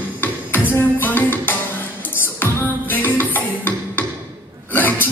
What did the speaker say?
'Cause I want it all, so I'ma make it feel like.